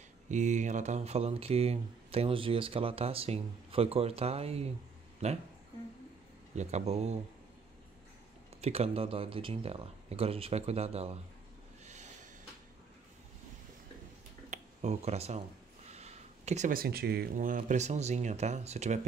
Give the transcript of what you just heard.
E ela tava falando que tem uns dias que ela tá assim. Foi cortar e, né? E acabou ficando dodói do dedinho dela. Agora a gente vai cuidar dela. Ô, coração, o que que você vai sentir? Uma pressãozinha, tá? Se eu tiver